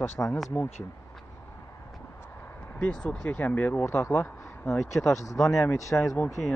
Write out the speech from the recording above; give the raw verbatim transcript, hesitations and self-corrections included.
Yashashlaringiz mumkin. besh sotka ekan bu yer, o'rtoqlar. Ikki etaj здание ham etishlaringiz mumkin.